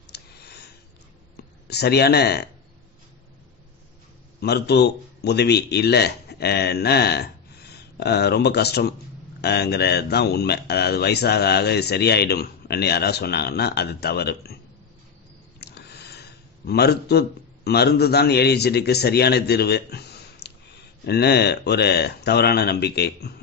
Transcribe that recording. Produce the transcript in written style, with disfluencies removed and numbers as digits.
சரியான மருத்துவ உதவி இல்லைன்னா ரொம்ப கஷ்டங்கிறது தான் உண்மை. அதாவது வயசாக ஆக சரியாயிடும் யாராவது சொன்னாங்கன்னா அது தவறு. மருந்து தான் ஏடிஹெச்டிக்கு சரியான தீர்வு ஒரு தவறான நம்பிக்கை.